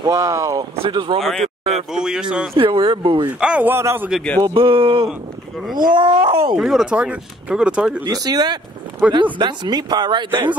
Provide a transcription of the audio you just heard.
Wow. So you're just roaming through Bowie or something? Yeah, we're in Bowie. Oh, wow, that was a good guess. Well, boo. Whoa! Can we go to Target? Can we go to Target? Do you see that? Wait, that's meat pie right there. Who's